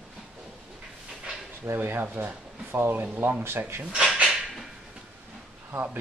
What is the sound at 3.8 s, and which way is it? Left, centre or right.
Speech, right.